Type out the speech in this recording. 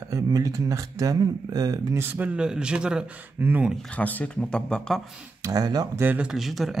ملي كنا خدامين بالنسبة للجذر النوني، الخاصيات المطبقة على دالة الجذر.